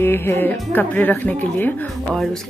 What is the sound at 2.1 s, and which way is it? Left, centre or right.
Speech, centre.